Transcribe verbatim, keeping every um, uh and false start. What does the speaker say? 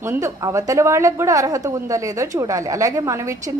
ముందు అవతల వాళ్ళకు కూడా అర్హత ఉందో లేదో చూడాలి. అలాగే మనం ఇచ్చిన.